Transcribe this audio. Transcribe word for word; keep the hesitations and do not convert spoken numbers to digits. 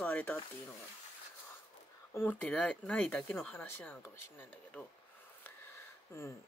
われたっていうのが思ってない、ないだけの話なのかもしれないんだけど、うん。